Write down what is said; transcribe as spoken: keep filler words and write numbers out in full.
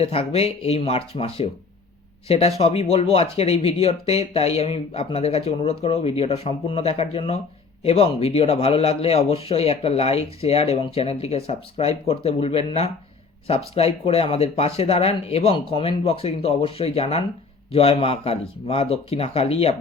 থাকবে এই মার্চ মাসেও, সেটা সবই বলবো আজকের এই ভিডিওতে। তাই আমি আপনাদের কাছে অনুরোধ করবো ভিডিওটা সম্পূর্ণ দেখার জন্য, এবং ভিডিওটা ভালো লাগলে অবশ্যই একটা লাইক, শেয়ার এবং চ্যানেলটিকে সাবস্ক্রাইব করতে ভুলবেন না। সাবস্ক্রাইব করে আমাদের পাশে দাঁড়ান এবং কমেন্ট বক্সে কিন্তু অবশ্যই জানান জয় মা কালী, মা দক্ষিণা কালী।